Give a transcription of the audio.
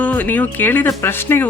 ನೀವು ಕೇಳಿದ ಪ್ರಶ್ನೆಗೆ.